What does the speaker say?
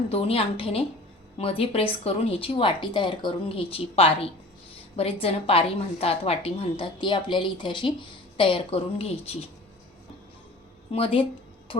दोन्ही अंगठ्याने मध्ये प्रेस करून ह्याची वाटी तयार करून घ्यायची. पारी, बरेच जण पारी म्हणतात, वाटी म्हणतात, ती आपल्याला इथे अशी तयार करून घ्यायची. मध्ये.